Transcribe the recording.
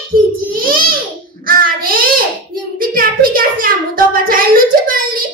ଦେଖିଛି। ଆରେ, ଯେମିତି ଟ୍ରାଫିକ ଆସିଲା, ମୁଁ ତୋ ପଛରେ ଲୁଚି ପଡିଲି।